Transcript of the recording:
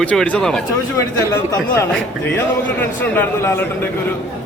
ചോദിച്ചു മേടിച്ചതാണോ? ചോദിച്ചു മേടിച്ചല്ല, അത് തന്നതാണ്. ചെയ്യാൻ നമുക്കൊരു ടെൻഷൻ ഉണ്ടായിരുന്നു, ലാലേട്ടന്റെ ഒക്കെ ഒരു.